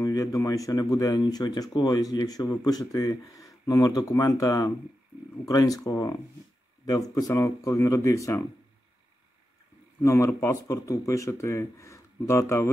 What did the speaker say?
Я думаю, що не буде нічого тяжкого, якщо ви пишете номер документа українського, де вписано, коли він родився. Номер паспорту пишете, дата.